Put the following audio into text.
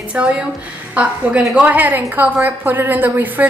Tell you, we're gonna go ahead and cover it, put it in the refrigerator.